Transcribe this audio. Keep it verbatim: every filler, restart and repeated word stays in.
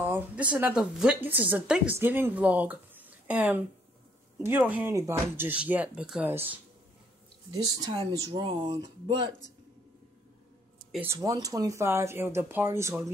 This is another this is a Thanksgiving vlog, and you don't hear anybody just yet because this time is wrong, but it's one twenty-five and the party's gonna be.